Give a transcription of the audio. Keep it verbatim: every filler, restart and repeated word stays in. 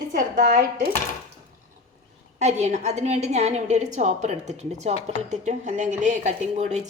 ചെറുതായിട്ട് അരിയണം. അതിനുവേണ്ടി ഞാനിവിടെ ഒരു ചോപ്പർ എടുത്തിട്ടുണ്ട്. ചോപ്പറിലിട്ടിട്ടും അല്ലെങ്കിൽ കട്ടിംഗ് ബോർഡ് വെച്ച്.